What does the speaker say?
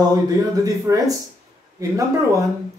Do you know the difference? In number 1,